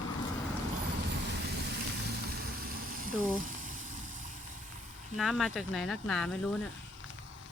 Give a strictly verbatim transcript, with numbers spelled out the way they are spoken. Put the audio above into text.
ดู น้ำมาจากไหนนักหนาไม่รู้เนี่ย